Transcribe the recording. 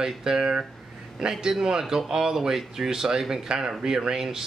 Right there. And I didn't want to go all the way through, so I even kind of rearranged